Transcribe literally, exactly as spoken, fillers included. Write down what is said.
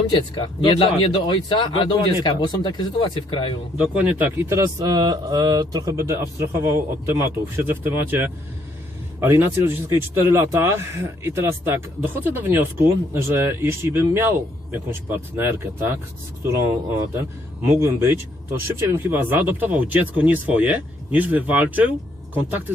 Dziecka. Nie, dla, nie do ojca, a dom dziecka, Dokładnie tak. bo są takie sytuacje w kraju. Dokładnie tak. I teraz e, e, trochę będę abstrahował od tematów. Siedzę w temacie alienacji rodzicielskiej cztery lata i teraz tak, dochodzę do wniosku, że jeśli bym miał jakąś partnerkę, tak, z którą o, ten mógłbym być, to szybciej bym chyba zaadoptował dziecko nie swoje, niż wywalczył kontakty.